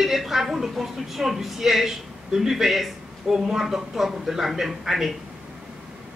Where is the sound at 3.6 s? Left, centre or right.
Centre.